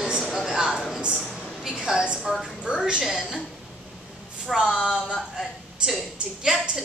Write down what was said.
Of atoms, because our conversion from to get to